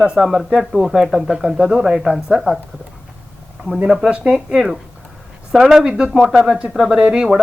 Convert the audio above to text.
ಸಾಮರ್ಥ್ಯ 2 ವ್ಯಾಟ್ ಅಂತಕ್ಕಂಥದ್ದು right answer ಆಗ್ತದೆ. ಮುಂದಿನ ಪ್ರಶ್ನೆ 7, ಸರಳ ವಿದ್ಯುತ್ ಮೋಟಾರ್ನ ಚಿತ್ರ ಬರೆಯಿರಿ. ಒಡ.